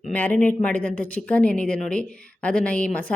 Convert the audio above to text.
Marinate ಮಾಡಿದಂಥ chicken ಏನಿದೆ ನೋಡಿ, ಅದನ್ನು ಈ ಮಸಾಲೆ.